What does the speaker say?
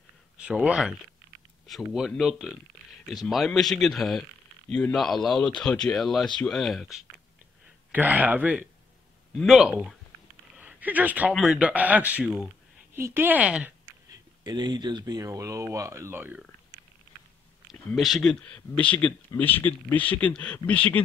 So what? So what? Nothing. It's my Michigan hat. You're not allowed to touch it unless you ask. Can I have it? No. You just told me to ask you. He did. And then he just being a little white liar. Michigan, Michigan, Michigan, Michigan, Michigan.